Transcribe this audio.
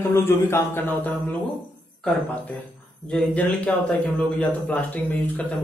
हम लोग जो भी काम करना होता है हम लोग कर पाते हैं। जनरली क्या होता है कि हम लोग या तो प्लास्टिक में यूज करते हैं।